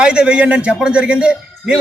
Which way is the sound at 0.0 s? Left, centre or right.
Centre.